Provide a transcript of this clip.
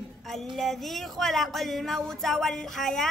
الذي خلق الموت والحياة.